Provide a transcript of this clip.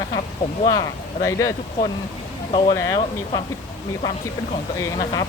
นะครับ ผมว่าไรเดอร์ทุกคนโตแล้วมีความคิดเป็นของตัวเองนะครับ